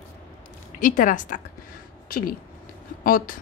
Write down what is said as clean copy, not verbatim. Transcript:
I teraz tak, czyli od